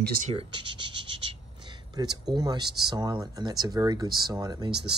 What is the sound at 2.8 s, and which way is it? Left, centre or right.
Speech, centre.